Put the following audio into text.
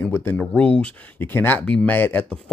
Within the rules. You cannot be mad at the